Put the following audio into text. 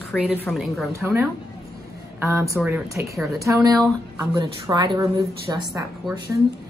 Created from an ingrown toenail. So we're gonna take care of the toenail. I'm gonna try to remove just that portion.